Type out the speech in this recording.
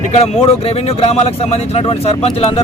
ఇక్కడ 3 రెవెన్యూ గ్రామాలకు సంబంధించినటువంటి సర్పంచులందరూ.